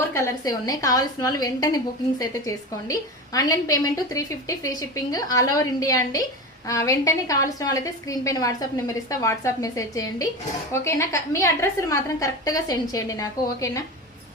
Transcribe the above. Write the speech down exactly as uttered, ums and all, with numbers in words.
Colours ఉన్నాయి. కావాల్సిన వాళ్ళు వెంటనే బుకింగ్స్ అయితే చేసుకోండి. Online payment three fifty, free shipping all over India అండి. ఆ, వెంటనే కావాల్సిన వాళ్ళైతే స్క్రీన్ పైన వాట్సాప్ నెంబర్ ఇస్తా, వాట్సాప్ మెసేజ్ చేయండి, ఓకేనా? క- మీ అడ్రస్ మాత్రం కరెక్ట్గా సెండ్ చేయండి నాకు, ఓకేనా?